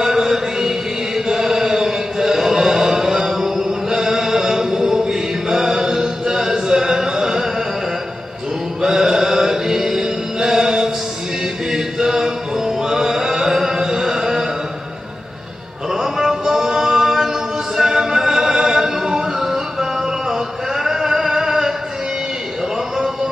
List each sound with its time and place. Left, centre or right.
0.0 s chant: centre
8.8 s chant: centre
11.7 s music: centre
15.9 s music: centre